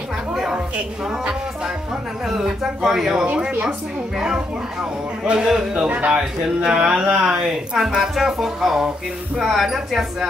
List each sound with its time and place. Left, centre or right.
2.2 s speech: centre
5.2 s speech: right
5.9 s speech: right
6.1 s speech: right
7.7 s speech: centre